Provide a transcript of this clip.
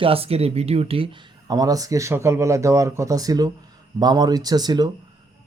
আজকের এই ভিডিওটি আমার আজকে সকালবেলা দেওয়ার কথা ছিল বা আমার ইচ্ছা ছিল।